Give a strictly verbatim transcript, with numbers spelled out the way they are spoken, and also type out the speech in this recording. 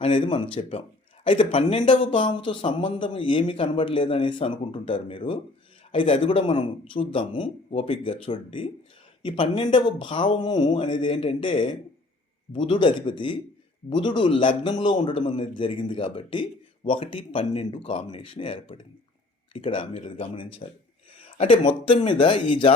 అనేది మనం చెప్పాం. అయితే పన్నెండవ భావంతో సంబంధం ఏమీ కనబడలేదు అనేసి అనుకుంటుంటారు మీరు. అయితే అది కూడా మనం చూద్దాము, ఓపికగా చూడండి. ఈ పన్నెండవ భావము అనేది ఏంటంటే బుధుడు అధిపతి, బుధుడు లగ్నంలో ఉండడం అనేది జరిగింది కాబట్టి ఒకటి పన్నెండు కాంబినేషన్ ఏర్పడింది. ఇక్కడ మీరు గమనించాలి. అంటే మొత్తం మీద ఈ జా